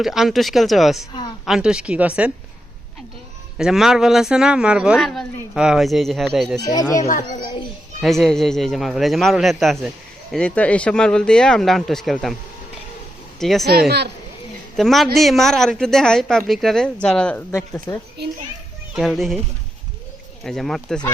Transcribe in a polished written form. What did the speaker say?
আন্টুস খেলছস? আন্টুস কি করছেন? এই যে মার্বল আছে না, মার্বল? হ্যাঁ, ওই যে, এই যে, হ্যাঁ, যাইতেছে এই যে, এই যে, এই যে, এই যে মার্বল, এই যে মার্বল হেতে আছে। এই যে, তো এইসব মার্বল দিয়ে আমরা আন্টুস খেলতাম, ঠিক আছে? তো মার দি মার, আর একটু দেখাই পাবলিকরারে যারা দেখতেছে। খেল দিহি, এই যে মারতেছে।